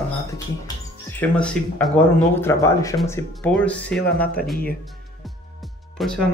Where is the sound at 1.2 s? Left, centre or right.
Centre.